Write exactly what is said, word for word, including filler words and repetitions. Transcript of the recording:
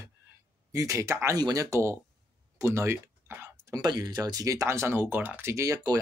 與其夾硬要揾一個伴侶啊，咁不如就自己單身好過啦，自己一個人。